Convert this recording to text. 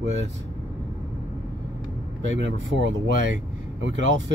With baby number 4 on the way, and we could all fit.